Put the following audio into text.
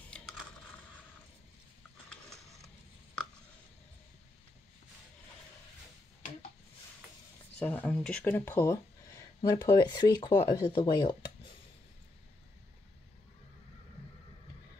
So I'm just going to pour. I'm going to pour it 3/4 of the way up.